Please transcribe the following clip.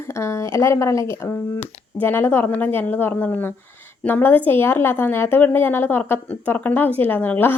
എല്ലാവരും പറയില്ലേ ജനൽ തുറന്നിടണം, ജനൽ തുറന്നിടണമെന്ന്. നമ്മളത് ചെയ്യാറില്ലാത്ത നേരത്തെ വീടിന്റെ ജനാല തുറക്കേണ്ട ആവശ്യമില്ലായിരുന്നു.